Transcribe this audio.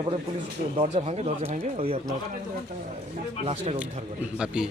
তারপরে পুলিশ দরজা ভাঙে ওই আপনার লাশটাকে উদ্ধার করে। বাপি।